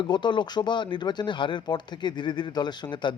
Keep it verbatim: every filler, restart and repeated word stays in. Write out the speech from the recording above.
গত লোকসভা নির্বাচনে হারের পর থেকে ধীরে ধীরে দলের সঙ্গে তার।